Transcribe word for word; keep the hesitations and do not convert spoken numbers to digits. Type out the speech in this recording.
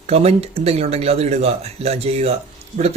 Comment എന്തെങ്കിലും ഉണ്ടെങ്കിൽ അത് ഇടുക, എല്ലാം ചെയ്യുക. ഇവിടുത്തെ.